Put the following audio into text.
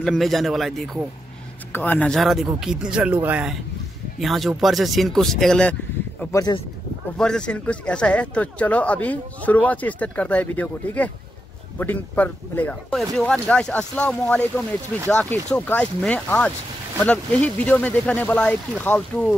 मतलब मैं जाने वाला है। देखो का नज़ारा देखो, कितने सारे लोग आया है यहाँ से। ऊपर से सीन कुछ ऊपर से सीन कुछ ऐसा है। तो चलो अभी शुरुआत से स्टार्ट करता है वीडियो को, ठीक है, बोटिंग पर मिलेगा। एवरीवन गाइस, अस्सलाम वालेकुम, it's me Zakir. So guys, मैं आज मतलब यही वीडियो में दिखाने वाला है कि how to.